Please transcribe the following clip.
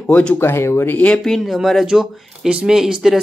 हो चुका है। और ये पिन हमारा जो इसमें इस तरह।